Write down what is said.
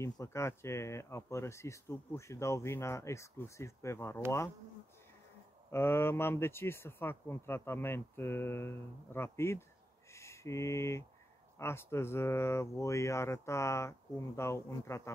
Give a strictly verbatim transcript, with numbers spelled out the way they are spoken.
Din păcate a părăsit stupul și dau vina exclusiv pe varoa. M-am decis să fac un tratament rapid și astăzi voi arăta cum dau un tratament.